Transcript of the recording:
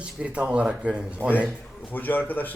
Hiçbiri tam olarak göremeyecek. O net. Hoca arkadaşlar.